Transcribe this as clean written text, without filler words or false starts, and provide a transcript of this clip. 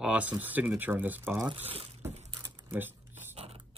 Awesome signature in this box. Nice.